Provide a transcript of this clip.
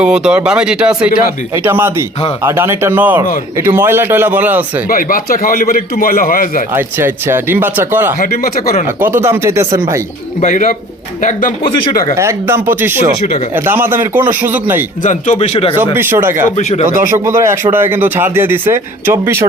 কবুতর বামে যেটা আছে এটা মাদি। এটা মাদি। হ্যাঁ। আর ডানেরটা নর। নর। একটু ময়লা টয়লা বলা আছে। ভাই, বাচ্চা খাওয়ালে পরে একটু ময়লা হয়ে যায়। আচ্ছা আচ্ছা, ডিম বাচ্চা করা? হ্যাঁ, ডিম বাচ্চা করো না। কত দাম চাইতেছেন ভাই? ভাই, এটা একদম 2500 টাকা। একদম 2500। 2500 টাকা। দামাদামির কোনো সুযোগ নাই। যান, 2400 টাকা। 2400 টাকা। 2400 টাকা। তো দর্শক বন্ধুরা, 100 টাকা কিন্তু ছাড় দিয়ে দিছে, 2400।